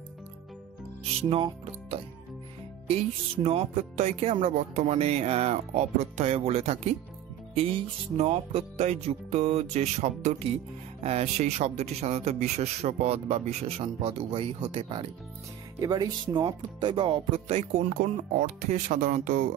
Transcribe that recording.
Snow প্রত্যয়। এই snow প্রত্যয়কে আমরা বর্তমানে অপ্রত্যয় বলে থাকি। এই স্ন প্রত্যয় যুক্ত যে শব্দটি, সেই শব্দটি সাধারণত বিশেষ্য পদ বা বিশেষণ পদ উভয়ই হতে পারে। এবার এই স্ন প্রত্যয় বা অপ্রত্যয় কোন কোন অর্থে সাধারণত